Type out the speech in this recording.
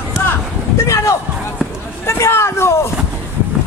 Damiano! Damiano!